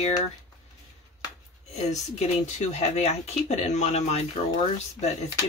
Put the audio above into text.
Here is getting too heavy. I keep it in one of my drawers, but it's